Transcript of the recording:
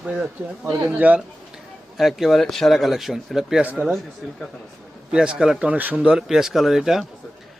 পেয়ে যাচ্ছেন অর্গেঞ্জার একেবারে সেরা কালেকশন। এটা পেঁয়াজ কালার, পেঁয়াজ কালারটা অনেক সুন্দর পেঁয়াজ কালার এটা।